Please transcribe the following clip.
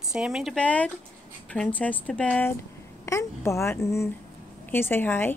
Sammy to bed, Princess to bed, and Boughton. Can you say hi?